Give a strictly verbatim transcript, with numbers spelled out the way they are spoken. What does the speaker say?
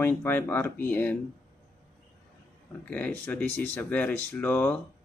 point five R P M. Okay, so this is a very slow.